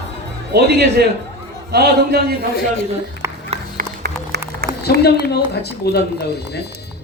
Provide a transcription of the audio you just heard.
어디 계세요? 아, 동장님 감사합니다. 청장님하고 같이 못 앉는다 그러시네.